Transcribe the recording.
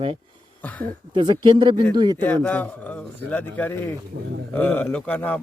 आहे, त्याचं केंद्रबिंदू इथं ते आता बनतंय. जिल्हाधिकारी लोकांना.